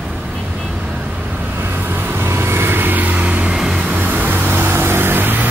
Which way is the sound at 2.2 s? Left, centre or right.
Right.